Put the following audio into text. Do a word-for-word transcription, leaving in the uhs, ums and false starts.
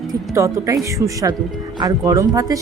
ঠিক ততটাই সুস্বাদু। আর গরম ভাতের।